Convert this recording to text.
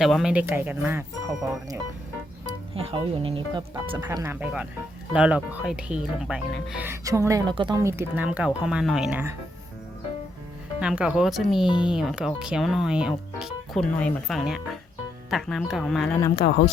แต่ว่าไม่ได้ไกลกันมากพอๆกันอยู่ ให้เขาอยู่ในนี้เพื่อปรับสภาพน้ำไปก่อน แล้วเราก็ค่อยเทลงไปนะ ช่วงแรกเราก็ต้องมีติดน้ำเก่าเข้ามาหน่อยนะ น้ำเก่าเขาก็จะมีออกเขียวหน่อยออกขุ่นหน่อยเหมือนฝั่งเนี้ย ตักน้ำเก่ามาแล้วน้ำเก่าเขา